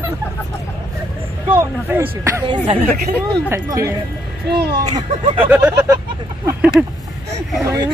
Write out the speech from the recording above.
Nó phải chịu cái gì.